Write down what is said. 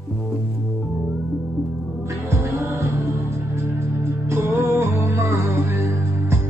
Oh, Marvin.